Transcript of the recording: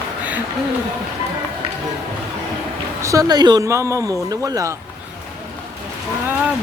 Saan na yun, mama mo? Nawala. Ah.